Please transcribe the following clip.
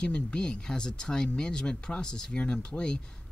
Human being has a time management process. If you're an employee,